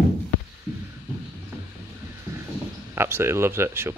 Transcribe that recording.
Absolutely loves it. She'll